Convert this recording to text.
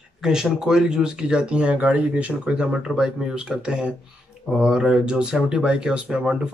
Ignition coil use की जाती हैं। गाड़ी इग्निशन कोइल हम मोटर बाइक में यूज़ करते हैं और जो 70 बाइक है उसमें 1 to